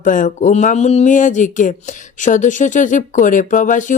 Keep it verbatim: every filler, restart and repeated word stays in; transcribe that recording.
আহ্বায়ক ও মামুন মিয়াজিকে সদস্য সচিব করে প্রবাসী।